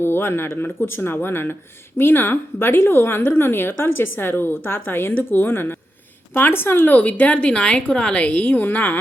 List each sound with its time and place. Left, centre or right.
0.0 s a woman's voice: left